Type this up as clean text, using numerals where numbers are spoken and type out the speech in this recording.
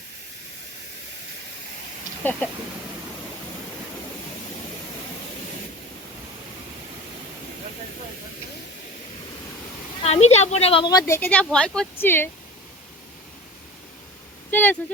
আমি যাবো না বাবা, আমার দেখে যা ভয় করছে। চলে এসো।